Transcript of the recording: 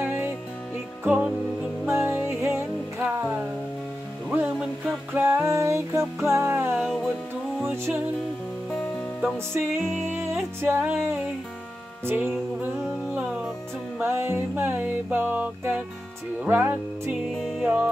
อีกคนก็ไม่เห็นค่า เรื่องมันคลับคล้ายคลับคลาว่าตัวฉัน ต้องเสียใจ จริงหรือหลอกทำไมไม่บอกกันที่รักที่ยอม